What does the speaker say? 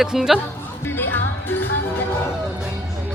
궁전?